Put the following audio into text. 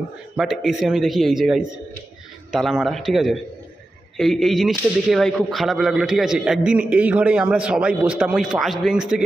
But এসে আমি দেখি এই যে গাইজ তালা মারা, ঠিক আছে। এই জিনিসটা দেখে ভাই খুব খারাপ লাগলো, ঠিক আছে। একদিন এই ঘরেই আমরা সবাই বসতাম, ওই ফার্স্ট বেঞ্চ থেকে।